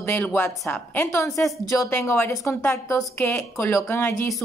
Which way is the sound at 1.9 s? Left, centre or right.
Left.